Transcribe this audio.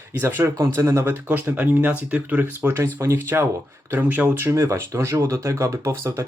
I za wszelką cenę, nawet kosztem eliminacji tych, których społeczeństwo nie chciało, które musiało utrzymywać, dążyło do tego, aby powstał taki